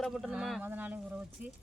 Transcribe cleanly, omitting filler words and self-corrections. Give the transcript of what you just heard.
முத நாளே ஊற வச்சு.